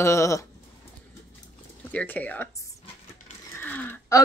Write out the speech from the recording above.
Your chaos.